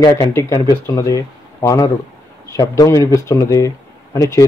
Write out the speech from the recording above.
కంటికి కనిపిస్తున్నదే వానరుడు, శబ్దం వినిపిస్తున్నదే అని.